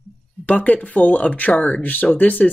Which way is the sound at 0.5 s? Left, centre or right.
Left.